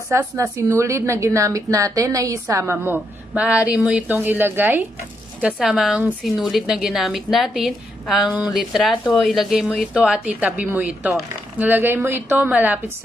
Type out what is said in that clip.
Rosas na sinulid na ginamit natin ay isama mo. Maaari mo itong ilagay kasama ang sinulid na ginamit natin, ang litrato, ilagay mo ito at itabi mo ito. Ilagay mo ito malapit sa